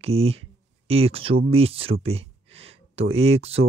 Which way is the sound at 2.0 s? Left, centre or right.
Right.